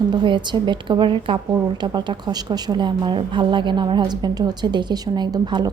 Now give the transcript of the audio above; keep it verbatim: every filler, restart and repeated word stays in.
হয়েছে। বেড কভারের কাপড় উল্টাপাল্টা খসখস হলে আমার ভাল লাগে না। আমার হাজব্যান্ড হচ্ছে দেখে শুনে একদম ভালো।